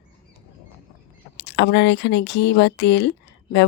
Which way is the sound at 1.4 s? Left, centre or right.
Left.